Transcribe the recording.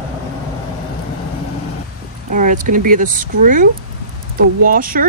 All right, it's gonna be the screw, the washer,